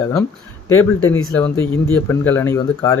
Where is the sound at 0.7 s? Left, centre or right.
Left.